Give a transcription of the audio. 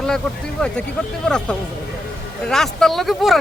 করতে হইব, আচ্ছা কি করতে হইব, রাস্তা বন্ধ করতে। রাস্তার লোকে।